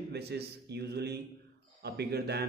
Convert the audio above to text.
which is usually bigger than.